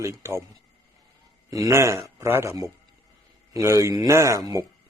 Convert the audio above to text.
លេងធំ หน้า ប្រែថាមុខ เงยหน้าមុខ។